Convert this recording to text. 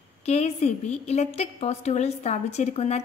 KSEB electric പോസ്റ്റുകളിൽ സ്ഥാപിച്ചിരിക്കുന്ന.